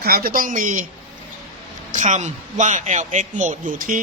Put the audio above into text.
เขาจะต้องมี คำว่า LX mode อยู่ที่